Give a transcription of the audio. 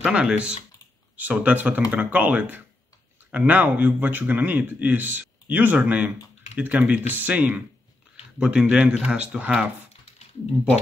Analyse. So that's what I'm gonna call it. And now what you're gonna need is username. It can be the same, but in the end it has to have bot.